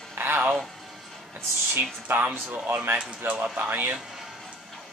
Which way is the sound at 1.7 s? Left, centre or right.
Right.